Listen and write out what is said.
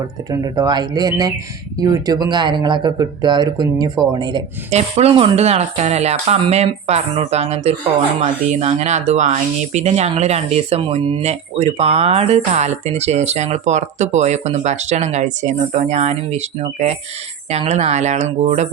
കൊടുത്തിട്ടുണ്ട് കേട്ടോ. അതിൽ തന്നെ യൂട്യൂബും കാര്യങ്ങളൊക്കെ കിട്ടും ആ ഒരു കുഞ്ഞു ഫോണിൽ. എപ്പോഴും കൊണ്ട് നടക്കാനല്ലേ. അപ്പം അമ്മയും പറഞ്ഞു കേട്ടോ അങ്ങനത്തെ ഒരു ഫോൺ മതിയെന്ന്. അങ്ങനെ അത് വാങ്ങി. പിന്നെ ഞങ്ങൾ 2 ദിവസം മുന്നേ ഒരുപാട് കാലത്തിന് ശേഷം ഞങ്ങൾ പുറത്ത് പോയൊക്കെ ഒന്ന് ഭക്ഷണം കഴിച്ചായിരുന്നു കേട്ടോ. ഞാനും വിഷ്ണുവൊക്കെ ഞങ്ങൾ നാലാളും കൂടെ.